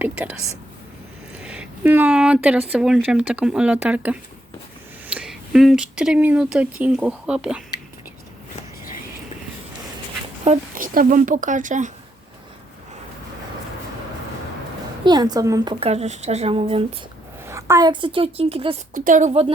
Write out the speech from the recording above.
Teraz. No, teraz sobie włączyłem taką latarkę. 4 minuty odcinku, chłopie. Chodź, to wam pokażę. Nie wiem, co wam pokażę, szczerze mówiąc. A jak chcecie odcinki ze skuterów.